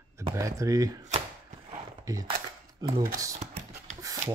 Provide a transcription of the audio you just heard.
The battery, it looks